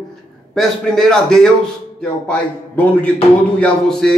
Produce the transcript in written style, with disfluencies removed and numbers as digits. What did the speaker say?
Peço primeiro a Deus, que é o Pai dono de tudo, e a você.